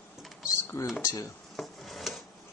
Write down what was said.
Screw to.